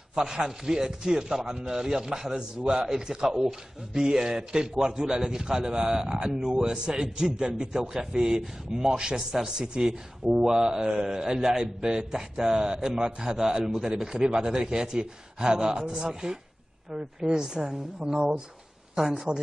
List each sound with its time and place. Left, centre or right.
0.4 s a man's voice: centre